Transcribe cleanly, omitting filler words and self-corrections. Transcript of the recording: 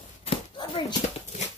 Leverage.